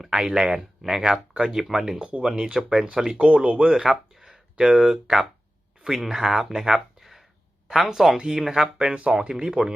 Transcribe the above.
ไอร์แลนด์นะครับ ก็หยิบมา 1 คู่วันนี้จะเป็นสลิโก้โรเวอร์ครับ เจอกับฟินฮาฟนะครับ ทั้ง 2 ทีมนะครับเป็น 2 ทีมที่ผล